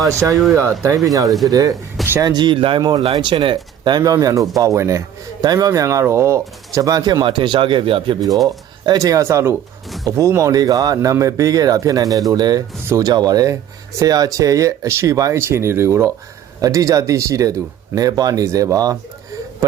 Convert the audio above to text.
ရှမ်းရိုးရာသိုင်းပညာတွေဖြစ်တဲ့ရှမ်းကြီးလိုင်းမွန်လိုင်းချင်းနဲ့သိုင်းပြောင်းမြန်တို့ပါဝင်တယ်။သိုင်းပြောင်းမြန်ကတော့ဂျပန်ခေတ်မှာထင်ရှားခဲ့ပြဖြစ်ပြီးတော့အဲ့အချိန်ကစလို့အဖိုးမောင်လေးကနာမည်ပေးခဲ့တာဖြစ်နိုင်တယ်လို့လည်းဆိုကြပါတယ်။ဆရာချယ်ရဲ့အရှိပိုင်းအခြေအနေတွေကိုတော့အတိအကျသိရှိတဲ့သူနေပါနေသေးပါ။